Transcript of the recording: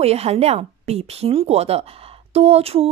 维含量比苹果的多出。